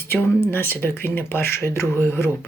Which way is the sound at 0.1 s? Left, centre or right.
Left.